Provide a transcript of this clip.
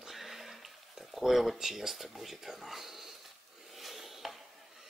Такое вот тесто будет оно.